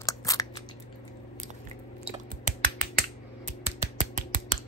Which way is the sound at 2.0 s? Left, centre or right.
Centre.